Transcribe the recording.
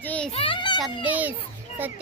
25, 26, 27.